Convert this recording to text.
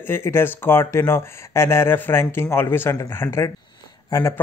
It has got, NIRF ranking always under 100 and